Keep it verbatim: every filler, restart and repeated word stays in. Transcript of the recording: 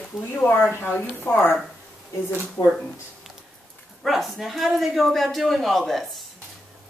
Who you are and how you farm is important. Russ, now how do they go about doing all this?